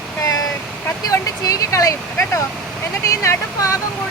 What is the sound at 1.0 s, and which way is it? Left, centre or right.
Vehicle, left.